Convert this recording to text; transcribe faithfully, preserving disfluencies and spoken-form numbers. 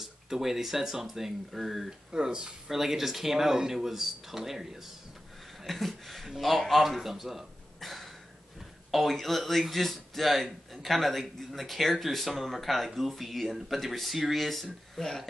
The way they said something, or It was or like it just came out and it was hilarious. Like, Oh, um, two thumbs up. Oh, like just uh, kind of like the characters. Some of them are kind of goofy, and but they were serious and Yeah.